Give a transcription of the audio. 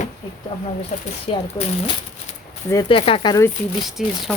একটু আপনাদের সাথে শেয়ার করে নিই, যেহেতু একা একা রয়েছি বৃষ্টির।